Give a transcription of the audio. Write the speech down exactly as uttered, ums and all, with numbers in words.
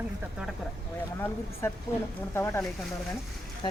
ఇంత తోటకూర. ఓయమ్మ, నలుగురికి సరిపోను. రెండు టమాటాలు వేయకుండా కానీ.